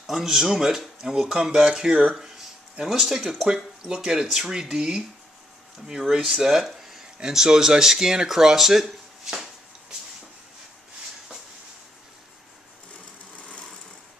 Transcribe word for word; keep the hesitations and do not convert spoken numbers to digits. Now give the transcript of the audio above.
Unzoom it, and we'll come back here. And let's take a quick look at it three D. Let me erase that. And so as I scan across it,